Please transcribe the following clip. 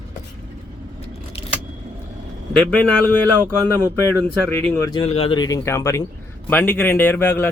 74,137 ఉంది sir. Reading original కాదు, reading tampering. బండికి రెండు ఎయిర్ బ్యాగులు.